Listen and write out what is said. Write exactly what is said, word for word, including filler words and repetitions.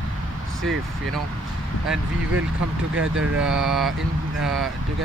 Safe, you know, and we will come together uh, in uh, together.